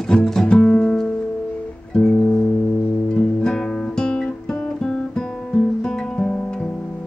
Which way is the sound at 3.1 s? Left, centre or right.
Centre.